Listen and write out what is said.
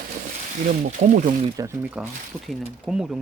이런 뭐 고무 종류 있지 않습니까? 붙어 있는 고무 종류.